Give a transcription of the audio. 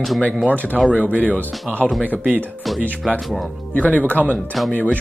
To make more tutorial videos on how to make a beat for each platform. You can leave a comment, tell me which